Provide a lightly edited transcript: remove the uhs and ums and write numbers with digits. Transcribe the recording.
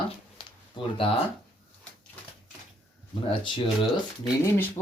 Buradan. Bunu açıyoruz. Neymiş bu?